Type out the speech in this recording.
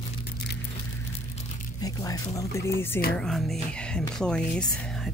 Make life a little bit easier on the employees. I